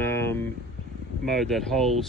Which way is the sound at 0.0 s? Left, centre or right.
Centre.